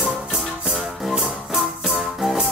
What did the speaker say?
(no speech)